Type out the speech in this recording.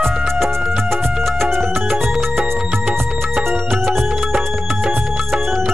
(no speech)